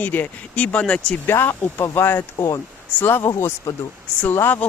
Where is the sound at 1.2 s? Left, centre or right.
Left.